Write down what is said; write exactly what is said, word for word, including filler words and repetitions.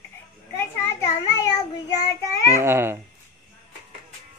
Cái sao chả mai yo gửi cho. Ừ.